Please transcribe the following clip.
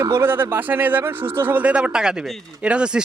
বলবে তাদের বাসায় নিয়ে যাবেন, সুস্থ সবল থেকে তারপর টাকা দিবে। এটা হচ্ছে।